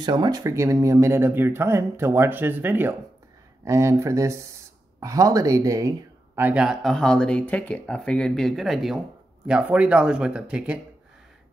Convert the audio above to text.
So much for giving me a minute of your time to watch this video. And for this holiday day, I got a holiday ticket. I figured it'd be a good idea. Got $40 worth of ticket.